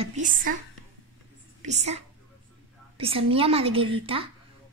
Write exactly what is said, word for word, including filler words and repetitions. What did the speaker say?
Pizza, pizza, pizza mia margherita.